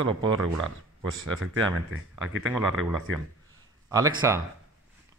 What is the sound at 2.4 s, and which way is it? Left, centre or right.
Speech, centre.